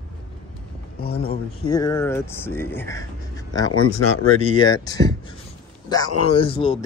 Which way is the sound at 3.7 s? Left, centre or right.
Left.